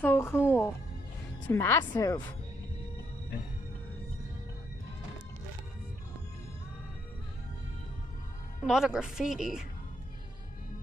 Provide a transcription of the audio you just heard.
So cool. It's massive. Yeah. A lot of graffiti.